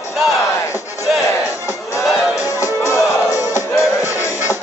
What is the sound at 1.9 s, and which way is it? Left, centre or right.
Music, left.